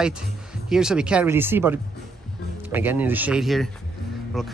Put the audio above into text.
Here, so we can't really see, but again in the shade here,